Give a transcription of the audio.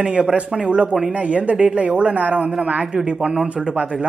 நீங்கள் ப்ரெஸ் பண்ணி உள்ளே போனீங்கன்னா எந்த டேட்டில் எவ்வளோ நேரம் வந்து நம்ம ஆக்டிவிட்டி பண்ணோம்னு சொல்லிட்டு பார்த்துக்கலாம்.